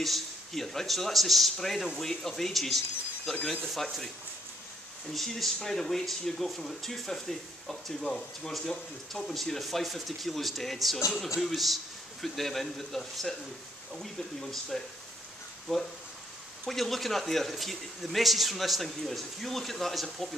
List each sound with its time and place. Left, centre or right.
0.0 s speech: centre
5.1 s speech: centre
11.1 s speech: centre